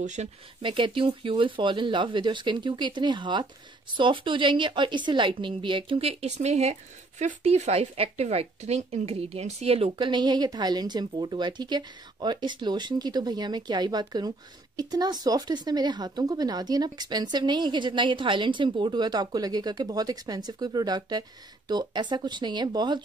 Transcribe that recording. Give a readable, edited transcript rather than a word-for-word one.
Lotion मैं कहती हूँ you will fall in love with your skin, क्योंकि इतने हाथ सॉफ्ट हो जाएंगे और इससे लाइटनिंग भी है, क्योंकि इसमें है 55 active whitening ingredients. ये लोकल नहीं है, ये थाईलैंड से इंपोर्ट हुआ है, ठीक है। और इस लोशन की तो भैया मैं क्या ही बात करूं, इतना सॉफ्ट इसने मेरे हाथों को बना दिया ना। एक्सपेंसिव नहीं है कि जितना ये थाईलैंड से इंपोर्ट हुआ है तो आपको लगेगा कि बहुत एक्सपेंसिव कोई प्रोडक्ट है, तो ऐसा कुछ नहीं है। बहुत।